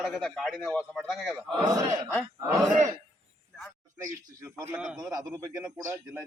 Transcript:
ಕಾಡಿನ ವಾಸ ಮಾಡ್ದಂಗ ಆಗ್ಯದ. ಇಷ್ಟು ಸೋರ್ಲಕತ್ತಂದ್ರ ಅದ್ರ ಬಗ್ಗೆನೂ ಕೂಡ ಜಿಲ್ಲಾ.